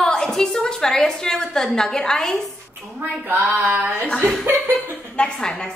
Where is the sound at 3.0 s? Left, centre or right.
Right.